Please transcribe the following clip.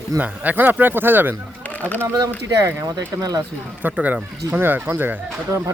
না, এখন আপনারা কোথায় যাবেন? এখন আমরা যেমন চিটাগাং, আমাদের একটা মেলা আছে। চট্টগ্রাম। কোন জায়গায়? চট্টগ্রাম।